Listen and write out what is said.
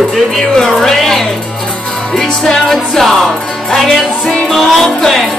Give you a ring. Each time we talk, I get the same old thing.